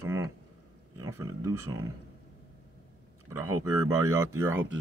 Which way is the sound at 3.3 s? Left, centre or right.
Centre.